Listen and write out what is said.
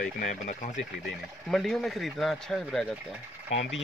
एक नया बंदा कहाँ से खरीदे इन्हें? मंडियों में खरीदना अच्छा रह जाता है। फार्म भी।